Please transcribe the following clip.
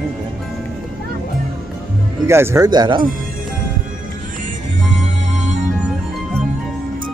You guys heard that, huh?